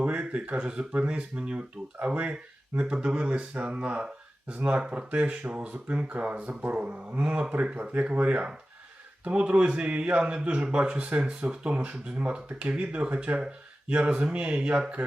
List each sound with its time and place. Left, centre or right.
0.0 s a man's voice: right
2.7 s a man's voice: right